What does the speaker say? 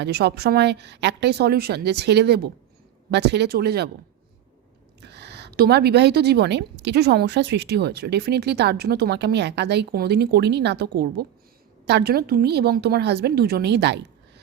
যে সবসময় একটাই সলিউশন যে ছেড়ে দেবো বা ছেড়ে চলে যাব। তোমার বিবাহিত জীবনে কিছু সমস্যার সৃষ্টি হয়েছিল, ডেফিনেটলি তার জন্য তোমাকে আমি একা দায়ী কোনোদিনই করিনি, না তো করব। তার জন্য তুমি এবং তোমার হাজব্যান্ড দুজনেই দায়ী।